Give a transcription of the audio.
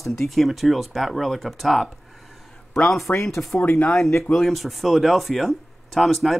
And DK Materials bat relic up top. Brown frame to 49, Nick Williams for Philadelphia. Thomas Knight.